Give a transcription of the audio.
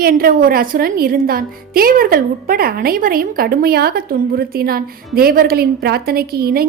என்ற ஓர் அசுரன் இருந்தான். தேவர்கள் உட்பட அனைவரையும் கடுமையாக துன்புறுத்தினான். தேவர்களின் பிரார்த்தனைக்கு இணங்கி